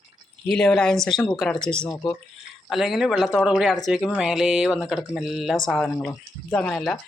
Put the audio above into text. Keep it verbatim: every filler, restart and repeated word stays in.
ഈ ലെവലായതിനു ശേഷം കുക്കർ അടച്ച് വെച്ച് നോക്കൂ. അല്ലെങ്കിൽ വെള്ളത്തോടു കൂടി അടച്ച് വയ്ക്കുമ്പോൾ മേലേ വന്ന് കിടക്കും എല്ലാ സാധനങ്ങളും. ഇതങ്ങനെയല്ല.